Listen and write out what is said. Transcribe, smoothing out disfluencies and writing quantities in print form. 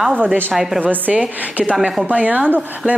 Vou deixar aí para você que está me acompanhando.